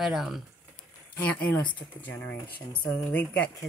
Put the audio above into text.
But, yeah, I looked at the generation. So they've got kids.